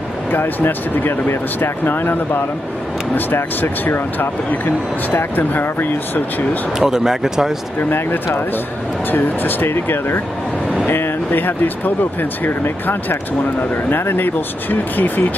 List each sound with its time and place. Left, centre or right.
0.3 s speech: left
6.8 s speech: centre
9.1 s speech: left